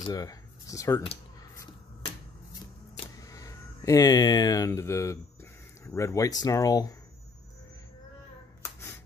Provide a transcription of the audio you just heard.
This is hurting. And the red-white Snarl.